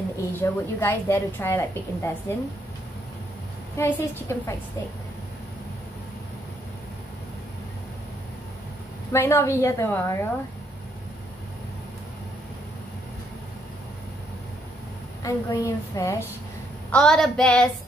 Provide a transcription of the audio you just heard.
In Asia, would you guys dare to try like pig intestine? Yeah, it says chicken fried steak. Might not be here tomorrow. I'm going in fresh. All the best.